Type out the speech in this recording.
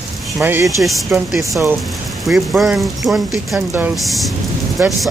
My age is 20, so we burn 20 candles. That's